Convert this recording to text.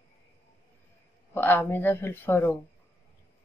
وأعمدة في الفراغ.